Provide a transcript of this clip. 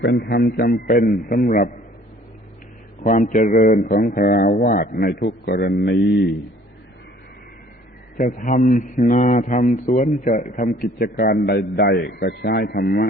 เป็นธรรมจำเป็นสำหรับ ความเจริญของฆราวาสในทุกกรณี จะทำนาทำสวนจะทำกิจการใดๆก็ใช้ธรรมะ